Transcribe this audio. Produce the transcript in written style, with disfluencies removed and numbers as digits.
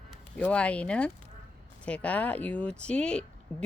요 아이는 제가 유지.